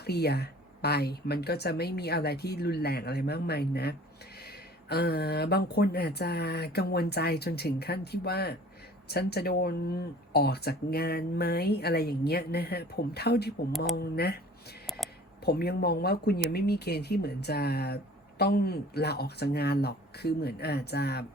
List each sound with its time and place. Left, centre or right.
0.0 s speech: left
14.8 s a sound: centre
15.4 s speech: left